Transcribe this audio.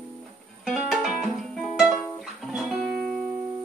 (no speech)